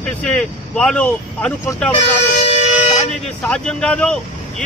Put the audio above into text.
చెప్పేసి వాళ్ళు అనుకుంటా ఉన్నారు. కానీ ఇది సాధ్యం కాదు.